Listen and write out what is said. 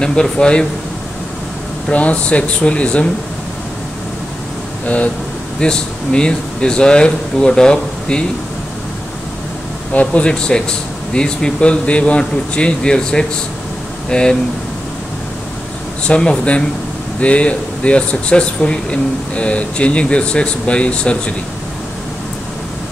Number 5, transsexualism. This means desire to adopt the opposite sex. These people, they want to change their sex, and some of them, they are successful in changing their sex by surgery.